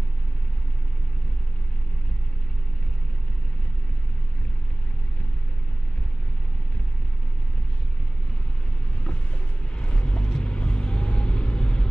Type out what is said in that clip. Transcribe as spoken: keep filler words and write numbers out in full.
(no speech)